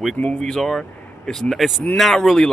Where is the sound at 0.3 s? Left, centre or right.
Centre.